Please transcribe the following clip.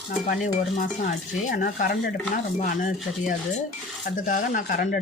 நான் பண்ணி ஒரு மாதம் ஆச்சு. ஆனால் கரண்ட் அடுப்புனால் ரொம்ப அனல் தெரியாது. அதுக்காக நான் கரண்ட்.